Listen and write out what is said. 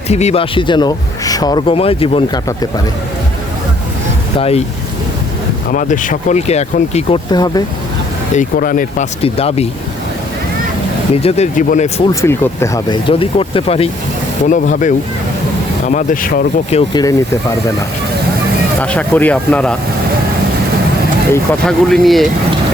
পৃথিবীবাসী যেন স্বর্গময় জীবন কাটাতে পারে। তাই আমাদের সকলকে এখন কি করতে হবে? এই কোরআনের পাঁচটি দাবি নিজেদের জীবনে ফুলফিল করতে হবে। যদি করতে পারি, কোনোভাবেও আমাদের স্বর্গ কেউ কেড়ে নিতে পারবে না। আশা করি আপনারা এই কথাগুলি নিয়ে।